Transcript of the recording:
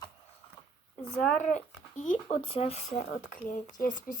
Зараз і оце все отклеїть. Я